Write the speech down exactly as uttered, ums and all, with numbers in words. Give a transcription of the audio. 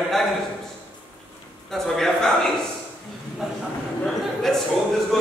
Antagonisms. That's why we have families. Let's hope this goes.